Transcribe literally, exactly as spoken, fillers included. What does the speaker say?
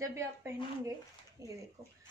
जब भी आप पहनेंगे, ये देखो।